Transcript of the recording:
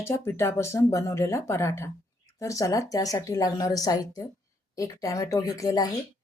पिठापासून बनवलेला पराठा. तर चला, त्यासाठी लागणारं साहित्य, एक टॅमॅटो घेतलेला आहे.